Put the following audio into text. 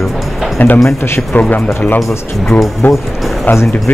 And a mentorship program that allows us to grow both as individuals.